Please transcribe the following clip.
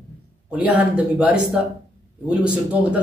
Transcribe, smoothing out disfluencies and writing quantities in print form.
Qolyahan dambi baarista, weliba sirdoonka.